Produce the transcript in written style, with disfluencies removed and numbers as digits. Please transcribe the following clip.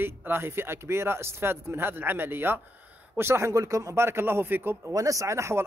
راهي فئة كبيرة استفادت من هذه العملية. واش راح نقول لكم، بارك الله فيكم، ونسعى نحو.